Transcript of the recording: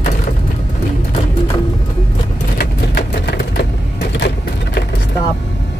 Stop.